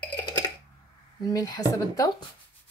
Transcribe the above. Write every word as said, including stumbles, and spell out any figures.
الملح حسب الذوق.